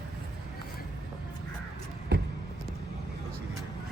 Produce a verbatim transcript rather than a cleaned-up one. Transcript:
(no speech)